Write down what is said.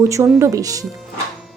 প্রচণ্ড বেশি।